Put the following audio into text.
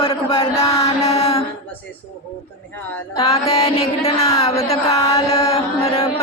पुरख प्रधान। मन बसे सो होत निहाल। ताके निकट न आवत काल।